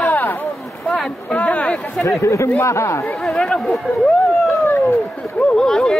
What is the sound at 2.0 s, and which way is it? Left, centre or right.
Speech, left.